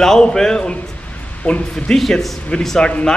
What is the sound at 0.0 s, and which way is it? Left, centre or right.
A man's voice, centre.